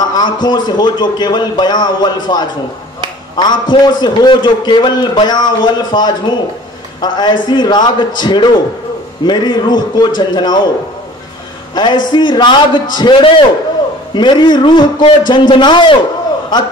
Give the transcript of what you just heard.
आंखों से हो जो केवल बयां वो अल्फाज हूँ, आंखों से हो जो केवल बयां वो अल्फाज हूँ। ऐसी राग छेड़ो मेरी रूह को झंझनाओ, ऐसी राग छेड़ो मेरी रूह को झंझनाओ।